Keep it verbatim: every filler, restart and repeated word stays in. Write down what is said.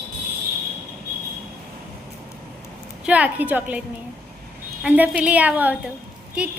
જો આખી ચોકલેટની અંદર પેલી આવો હતો. કિટ.